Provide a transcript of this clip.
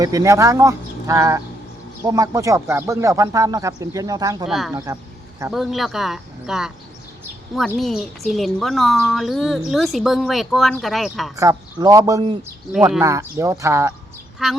ไปเป็นแนวทางเนาะถ้าบ่มักบ่ชอบก็เบิ่งแล้วผ่านๆเนาะครับเป็นเพียงแนวทางเท่านั้นนะครับ ครับ เบิ่งแล้วก็งวดนี้สิเล่นบ่นอหรือสิเบิ่งไว้ก่อนก็ได้ค่ะ ครับรอเบิ่งงวดหน้าเดี๋ยวถ้า ทาง